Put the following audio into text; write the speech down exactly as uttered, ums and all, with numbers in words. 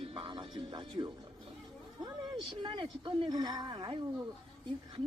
많아진다지요. 어메, 심란해 죽겠네 그냥. 아유, 이.